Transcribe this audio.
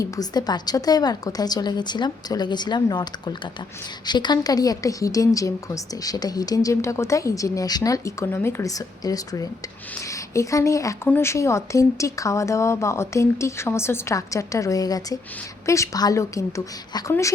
বুঝতে পারছো তো এবার কোথায় চলে গেছিলাম? চলে গেছিলাম নর্থ কলকাতা। সেখানকারই একটা হিডেন জেম খুঁজতে। সেটা হিডেন জেমটা কোথায়? এই যে national economic restaurant. এখানে এখনও সেই অথেন্টিক খাওয়া দাওয়া বা অথেন্টিক সমস্ত স্ট্রাকচারটা রয়ে গেছে। বেশ ভালো কিন্তু এখনও।